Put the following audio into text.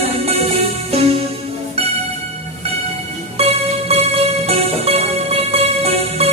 (no speech)